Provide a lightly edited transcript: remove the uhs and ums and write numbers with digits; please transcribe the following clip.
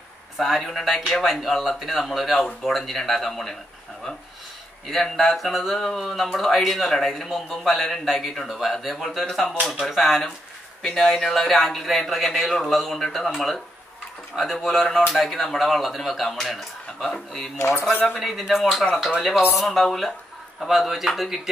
സാരി കൊണ്ടുണ്ടാക്കിയ വള്ളത്തിന് നമ്മളൊരു out board engine ഉണ്ടാക്കാൻ പോണേണ്. അപ്പം ഇത് ഉണ്ടാക്കണത് നമ്മുടെ ഐഡിയ ഒന്നും അല്ലടാ, ഇതിന് മുമ്പും പലരും ഉണ്ടാക്കിയിട്ടുണ്ട്. അപ്പൊ അതേപോലത്തെ ഒരു സംഭവം ഇപ്പൊ ഒരു ഫാനും പിന്നെ അതിനുള്ള ഒരു ആംഗിൾ ഗ്രൈൻഡറൊക്കെ എന്റെ കയ്യിൽ ഉള്ളത് കൊണ്ടിട്ട് നമ്മൾ അതേപോലെ ഒരെണ്ണം ഉണ്ടാക്കി നമ്മുടെ വള്ളത്തിന് വെക്കാൻ പോണേണ്. അപ്പൊ ഈ മോട്ടറൊക്കെ പിന്നെ ഇതിന്റെ മോട്ടറാണ്, അത്ര വലിയ പവറൊന്നും ഉണ്ടാവൂല. അപ്പൊ അത് വെച്ചിട്ട് കിട്ടിയ.